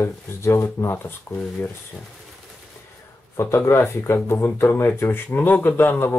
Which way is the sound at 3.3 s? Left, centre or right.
Left.